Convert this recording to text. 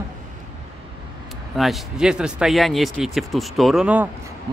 Значит, здесь расстояние, если идти в ту сторону,